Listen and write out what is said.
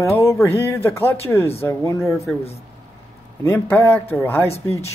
I overheated the clutches. I wonder if it was an impact or a high-speed.